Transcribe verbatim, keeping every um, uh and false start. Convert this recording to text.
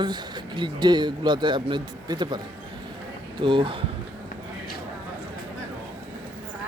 Click day গুলাতে আপনি পেতে পারেন। তো।